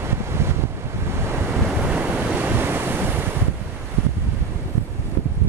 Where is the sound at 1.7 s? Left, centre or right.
Centre.